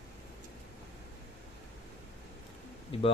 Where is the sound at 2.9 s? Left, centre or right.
Left.